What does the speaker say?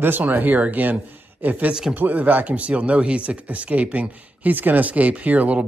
This one right here, again, if it's completely vacuum sealed, no heat's escaping. Heat's going to escape here a little